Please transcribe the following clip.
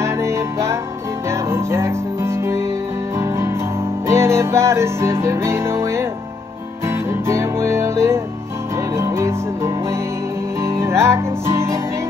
Anybody down on Jackson Square. Anybody says there ain't no end, there damn well is, and it waits in the wind. I can see the